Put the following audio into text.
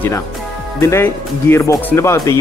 എഞ്ചിനാണ്. ഇതിന്റെ ഗിയർ ബോക്സിന്റെ ഭാഗത്തേക്ക്.